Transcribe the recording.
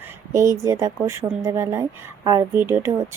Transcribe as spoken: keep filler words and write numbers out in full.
এই যে দেখো সন্ধেবেলায়, আর ভিডিওটা হচ্ছে।